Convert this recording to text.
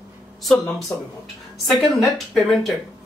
So lump sum amount. Second, net payment.